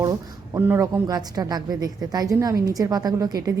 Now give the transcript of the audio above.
বড় অন্যরকম গাছটা লাগবে দেখতে। তাই জন্য আমি নিচের পাতাগুলো কেটে।